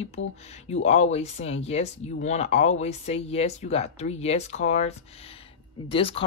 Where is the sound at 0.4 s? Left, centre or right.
Centre.